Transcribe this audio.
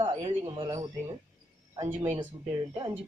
எழுதிங்க முதல்ல ஒரு டைம். 5 minus root 7ன்ட்டு 5.